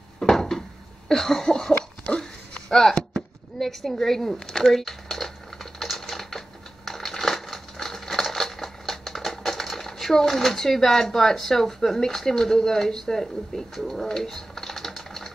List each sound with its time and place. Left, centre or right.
0.2 s a sound: centre
2.0 s pig: left
2.7 s speech: centre
4.6 s typing: centre